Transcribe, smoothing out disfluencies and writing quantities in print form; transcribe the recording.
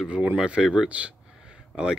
It was one of my favorites. I like